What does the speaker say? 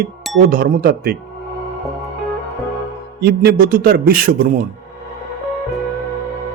ও ধর্মতাত্ত্বিক। ইবনে বতুতার বিশ্ব ভ্রমণ।